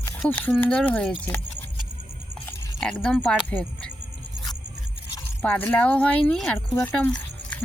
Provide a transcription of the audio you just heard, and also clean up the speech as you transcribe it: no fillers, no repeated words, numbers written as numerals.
খুব সুন্দর হয়েছে, একদম পারফেক্ট। পাতলাও হয়নি আর খুব একটা।